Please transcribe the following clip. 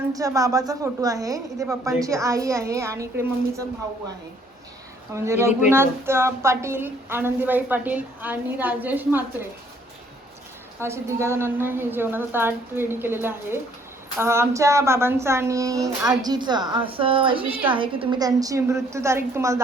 आमच्या बाबाचा फोटो आहे, इथे पप्पांची आई आहे आणि इकडे मम्मीचा भाऊ आहे. म्हणजे रघुनाथ पाटील, आनंदीबाई पाटील आणि राजेश म्हात्रे असे तिघा जणांना हे जेवणाचं ताट रेडी केलेलं आहे. आमच्या बाबांचं आणि आजीचं असं वैशिष्ट्य आहे की तुम्ही त्यांची मृत्यू तारीख तुम्हाला.